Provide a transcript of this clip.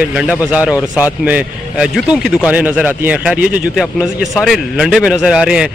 लंडा बाज़ार और साथ में जूतों की दुकानें नज़र आती हैं। खैर ये जो जूते आपको नज़र, ये सारे लंडे में नज़र आ रहे हैं।